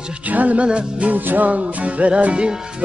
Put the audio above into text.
Kəlmənə min can verərdim.